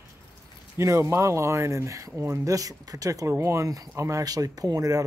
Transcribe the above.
You know, my line, and on this particular one, I'm actually pulling it out.